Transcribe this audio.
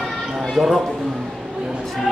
Nah, jorok itu.